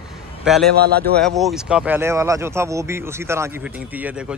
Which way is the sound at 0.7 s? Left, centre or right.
Right.